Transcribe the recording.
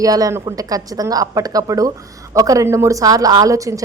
చేయాలి అనుకుంటే ఖచ్చితంగా అప్పటికప్పుడు ఒక 2-3 సార్లు ఆలోచించి.